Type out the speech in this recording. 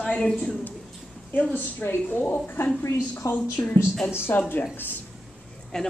Decided to illustrate all countries, cultures, and subjects. And